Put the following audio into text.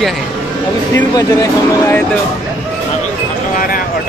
क्या है अभी फिर बज रहे हैं, हम लोग आए तो। हम लोग आ रहे हैं।